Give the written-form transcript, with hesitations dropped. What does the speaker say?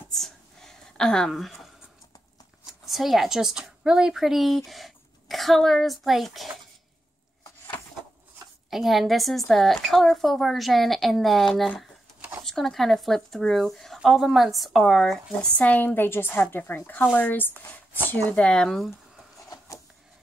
So yeah, just really pretty colors. Like, again, this is the colorful version, and then I'm just going to kind of flip through. All the months are the same. They just have different colors to them.